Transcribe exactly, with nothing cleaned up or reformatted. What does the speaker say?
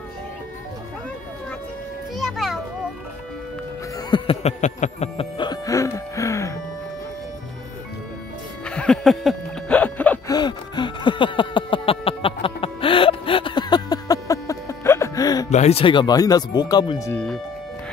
나이 차이가 많이 나서 못 까불지.